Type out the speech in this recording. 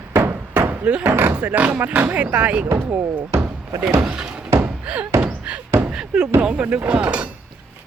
รื้อห้องน้ำเสร็จแล้วก็มาทำให้ตาอีกโอ้โห ประเด็น ลูกน้องก็นึกว่า